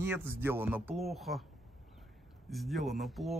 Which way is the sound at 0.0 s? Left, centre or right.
Centre.